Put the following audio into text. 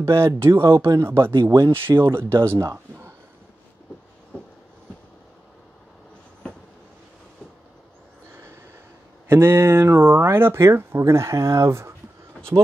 Bed do open, but the windshield does not. And then right up here, we're going to have some